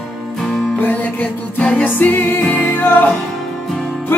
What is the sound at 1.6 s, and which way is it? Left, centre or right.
Music, left.